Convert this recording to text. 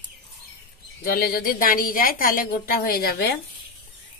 জলে যদি দাঁড়িয়ে যায় তাহলে গোটা হয়ে যাবে।